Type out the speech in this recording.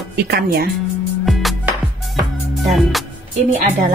Ikannya. Dan ini adalah